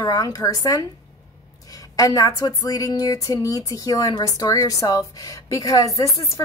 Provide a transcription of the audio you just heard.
Wrong person. And that's what's leading you to need to heal and restore yourself, because this is for